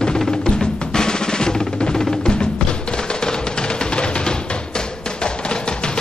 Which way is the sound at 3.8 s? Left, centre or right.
Left.